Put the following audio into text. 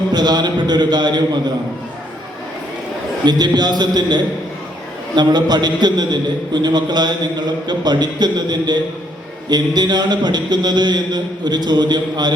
പ്രധാനപ്പെട്ട ഒരു കാര്യവും അതാണ്. വിദ്യാഭ്യാസത്തിന്റെ, നമ്മൾ പഠിക്കുന്നതിന്റെ, കുഞ്ഞുമക്കളായ നിങ്ങളൊക്കെ പഠിക്കുന്നതിന്റെ, എന്തിനാണ് പഠിക്കുന്നത് എന്ന് ഒരു ചോദ്യം.